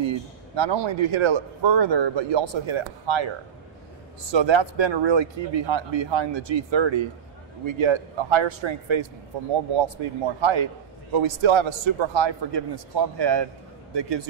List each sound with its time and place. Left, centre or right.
0.0 s speech: right
4.3 s speech: right